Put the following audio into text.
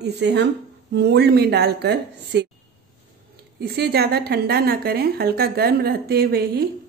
इसे हम मोल्ड में डालकर इसे ज़्यादा ठंडा ना करें, हल्का गर्म रहते हुए ही।